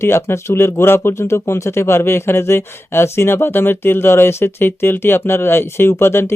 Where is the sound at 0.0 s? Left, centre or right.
Left.